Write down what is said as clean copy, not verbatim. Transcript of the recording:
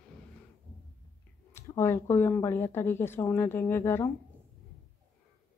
Oil को भी हम बढ़िया तरीके से होने देंगे गरम।